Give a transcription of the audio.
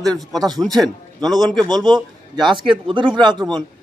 কথা শুনছেন? জনগণকে বলবো যে আজকে ওদের উপরে আক্রমণ।